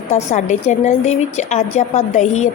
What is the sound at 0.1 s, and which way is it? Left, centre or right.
A woman's voice, left.